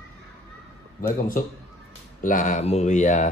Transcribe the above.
Với công suất là 10.